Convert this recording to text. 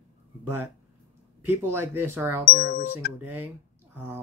But people like this are out there every single day.